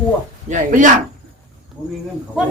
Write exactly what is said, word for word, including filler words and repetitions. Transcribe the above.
ใหญ่ เป็นยัง บ่มีเงินเขา